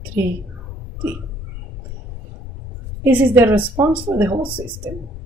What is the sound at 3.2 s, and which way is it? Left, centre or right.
A woman's voice, right.